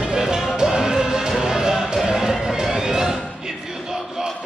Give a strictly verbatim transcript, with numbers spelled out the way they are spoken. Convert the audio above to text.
If you don't go.